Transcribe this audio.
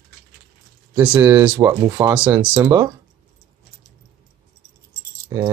This is what, Mufasa and Simba.